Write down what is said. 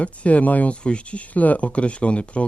Lekcje mają swój ściśle określony program.